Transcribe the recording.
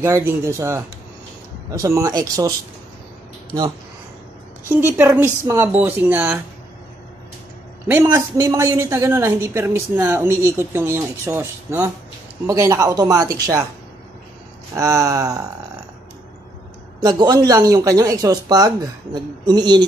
Regarding dun sa mga exhaust, no? Hindi permis, mga bossing, na may mga unit na gano'n na hindi permis na umiikot yung iyong exhaust, no? Kumbaga naka-automatic siya. Nag-on lang yung kanyang exhaust pag umiinit.